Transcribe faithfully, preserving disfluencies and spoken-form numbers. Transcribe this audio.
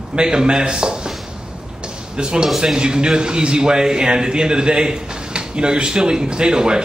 Make a mess. This is one of those things you can do it the easy way, and at the end of the day, you know, you're still eating potato wedges.